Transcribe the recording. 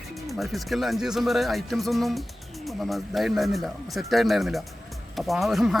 ഫിസിക്കലിൽ 5 ദിവസം വരെ ഐറ്റംസ് ഒന്നും ഇതായിട്ടുണ്ടായിരുന്നില്ല, സെറ്റായിട്ടുണ്ടായിരുന്നില്ല. അപ്പോൾ ആ ഒരു.